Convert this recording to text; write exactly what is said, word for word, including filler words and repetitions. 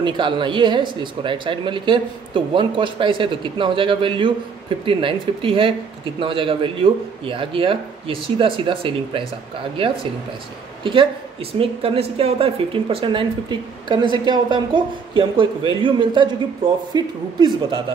निकालना ये है, इसलिए इसको राइट साइड में लिखे। तो one cost price है तो कितना हो जाएगा value, fifteen nine fifty है तो कितना हो जाएगा वैल्यू, ये आ गया, ये सीधा सीधा सेलिंग प्राइस आपका आ गया, सेलिंग प्राइस है, ठीक है। इसमें करने से क्या होता है, fifteen percent nine fifty करने से क्या होता है हमको कि हमको एक वैल्यू मिलता है जो कि प्रॉफिट रुपीज़ बताता है।